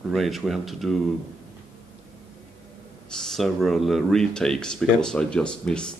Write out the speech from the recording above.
Rage, we have to do several retakes because I just missed.